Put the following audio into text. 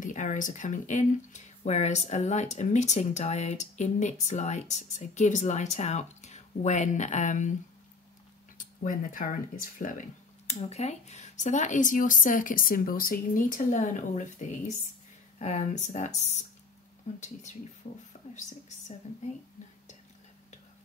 The arrows are coming in, whereas a light emitting diode emits light, so gives light out when the current is flowing. Okay, so that is your circuit symbol. So you need to learn all of these. So that's 1, 2, 3, 4, 5, 6, 7, 8, 9, 10, 11, 12,